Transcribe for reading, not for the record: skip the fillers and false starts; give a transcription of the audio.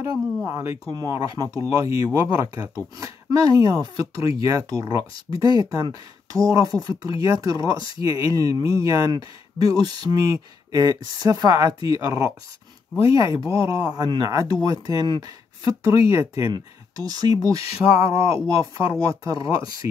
السلام عليكم ورحمة الله وبركاته. ما هي فطريات الرأس؟ بداية، تعرف فطريات الرأس علميا باسم سفعة الرأس، وهي عبارة عن عدوى فطرية تصيب الشعر وفروة الرأس.